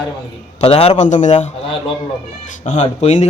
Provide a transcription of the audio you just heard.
మనకి. 16 19? 16 లోపల లోపల. ఆహా, అటు పోయింది.